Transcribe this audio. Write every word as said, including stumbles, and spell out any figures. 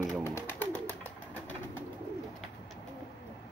Bunu.